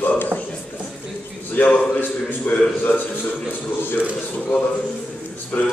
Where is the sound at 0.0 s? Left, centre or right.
Left.